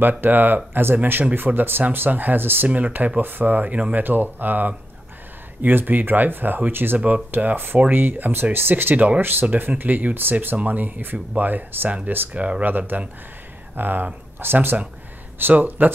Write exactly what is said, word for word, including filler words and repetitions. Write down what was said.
But uh, as I mentioned before, that Samsung has a similar type of uh, you know metal uh, U S B drive, uh, which is about uh, forty, I'm sorry, sixty dollars. So definitely you'd save some money if you buy SanDisk uh, rather than uh, Samsung. So that's